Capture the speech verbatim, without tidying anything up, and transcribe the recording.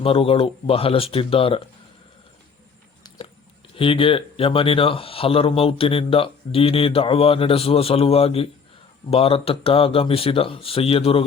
ಮರುಗಳು ಬಹಳಷ್ಟಿದ್ದಾರೆ. ಹೀಗೆ ಯಮನಿನ ಹಲರುಮೌತಿನಿಂದ ದೀನಿ ದಅವಾ ನಡೆಸುವ ಸಲುವಾಗಿ ಭಾರತಕ್ಕಾಗಮಿಸಿದ ಸಯ್ಯದುರುಗಳು.